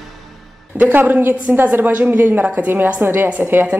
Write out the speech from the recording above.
Dekabrın 7-sində Azərbaycan Milli Elmlər Akademiyasının rəyasət heyətində